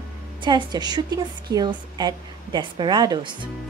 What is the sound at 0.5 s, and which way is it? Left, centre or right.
A woman's voice, centre.